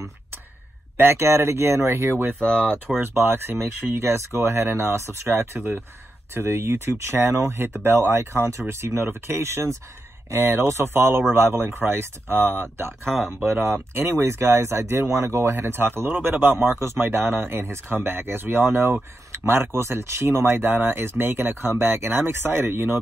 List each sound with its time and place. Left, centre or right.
0.9 s speech: right
14.0 s speech: right
15.5 s speech: right